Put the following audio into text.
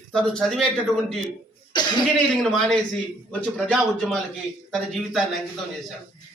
తను చదివేటటువంటి ఇంజనీరింగ్ను మానేసి వచ్చి ప్రజా ఉద్యమాలకి తన జీవితాన్ని అంకితం చేశాడు.